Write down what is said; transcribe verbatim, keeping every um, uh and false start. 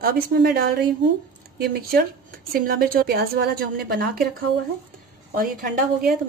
अब इसमें मैं डाल रही हूँ ये मिक्सचर शिमला मिर्च और प्याज वाला जो हमने बना के रखा हुआ है, और ये ठंडा हो गया है तो।